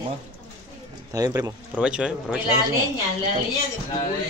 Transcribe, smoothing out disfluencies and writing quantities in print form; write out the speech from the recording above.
Está bien, primo. Provecho, provecho. La leña de.